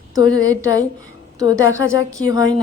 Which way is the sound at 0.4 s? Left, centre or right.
Centre.